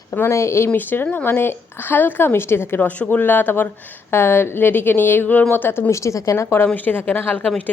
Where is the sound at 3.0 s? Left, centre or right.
Left.